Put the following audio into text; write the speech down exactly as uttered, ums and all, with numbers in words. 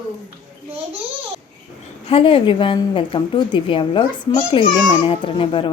Hello everyone, welcome to Divya Vlogs. ಮಕ್ಕಳು ಇಲ್ಲಿ ಮನೆ ಹತ್ರನೇ ಬರುವ.